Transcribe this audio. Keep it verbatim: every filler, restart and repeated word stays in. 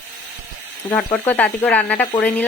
ঝটপট করে তাড়াতাড়ি করে রান্নাটা করে নিলাম।